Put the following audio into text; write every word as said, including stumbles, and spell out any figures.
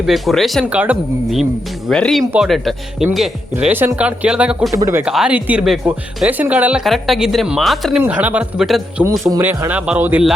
ಬೇಕು. Ration card very important. ನಿಮಗೆ ration card ಕೇಳಿದಾಗ ಕೊಟ್ಟು ಬಿಡಬೇಕು, ಆ ರೀತಿ ಇರಬೇಕು. ರೇಷನ್ ಕಾರ್ಡ್ ಎಲ್ಲ ಕರೆಕ್ಟಾಗಿದ್ದರೆ ಮಾತ್ರ ನಿಮ್ಗೆ ಹಣ ಬರುತ್ತೆ, ಬಿಟ್ಟರೆ ಸುಮ್ಮ ಸುಮ್ಮನೆ ಹಣ ಬರೋದಿಲ್ಲ.